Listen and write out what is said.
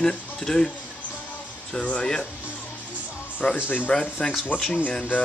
To do. So yeah. Right, this has been Brad. Thanks for watching, and